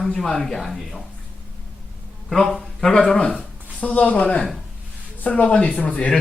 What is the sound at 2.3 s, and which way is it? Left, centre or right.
Speech, centre.